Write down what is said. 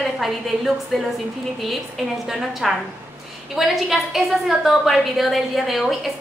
De Faride Lux de los Infinity Lips en el tono Charm. Y bueno, chicas, eso ha sido todo por el video del día de hoy.